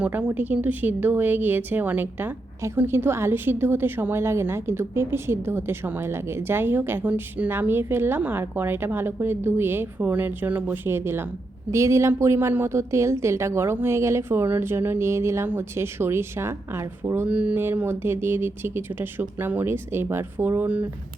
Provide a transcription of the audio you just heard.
মোটামুটি কিন্তু সিদ্ধ হয়ে গিয়েছে অনেকটা। এখন কিন্তু আলু সিদ্ধ হতে সময় লাগে না, কিন্তু পেঁপে সিদ্ধ হতে সময় লাগে। যাই হোক, এখন নামিয়ে ফেললাম আর কড়াইটা ভালো করে ধুয়ে ফোড়নের জন্য বসিয়ে দিলাম। দিয়ে দিলাম পরিমাণ মতো তেল। তেলটা গরম হয়ে গেলে ফোড়নের জন্য নিয়ে দিলাম হচ্ছে সরিষা, আর ফোড়নের মধ্যে দিয়ে দিচ্ছি কিছুটা শুকনা মরিচ। এবার ফোড়ন